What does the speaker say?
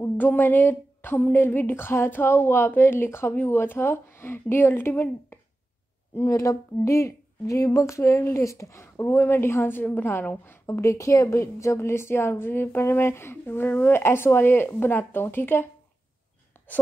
जो मैंने थंबनेल भी दिखाया था वहाँ पे लिखा भी हुआ था दी अल्टीमेट मतलब दी रीमिक्स लिस्ट, और वो मैं ध्यान से बना रहा हूँ। अब देखिए जब लिस्ट याद पहले मैं ऐसे वाले बनाता हूँ, ठीक है।